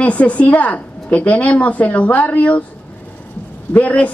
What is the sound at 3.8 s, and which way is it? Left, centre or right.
Speech, left.